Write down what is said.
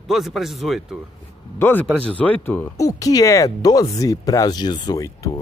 12 para as 18. 12 para as 18? O que é 12 para as 18?